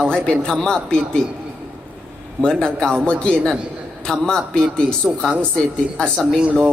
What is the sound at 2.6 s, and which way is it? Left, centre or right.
A man's voice, centre.